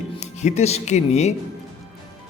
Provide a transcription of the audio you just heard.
হিতেশকে নিয়ে।